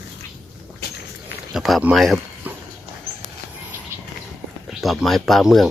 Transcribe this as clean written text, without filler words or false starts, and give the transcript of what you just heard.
สภาพไม้ครับ สภาพไม้ป่าเมือง